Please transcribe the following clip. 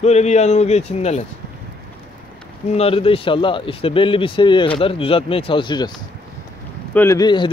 Böyle bir yanılgı içindeler. Bunları da inşallah işte belli bir seviyeye kadar düzeltmeye çalışacağız. Böyle bir hedef.